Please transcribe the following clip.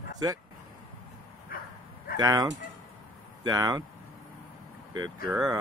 Sit. Down. Down. Good girl.